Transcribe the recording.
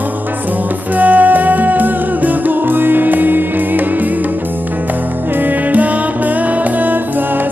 Sans faire de bruit. Et la mer.